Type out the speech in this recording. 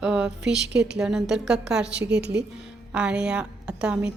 Fish घेतलं, नंतर कक्का आरची घेतली आणि आता आम्ही.